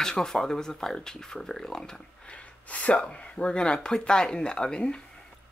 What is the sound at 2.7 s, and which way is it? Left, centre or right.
Speech, left.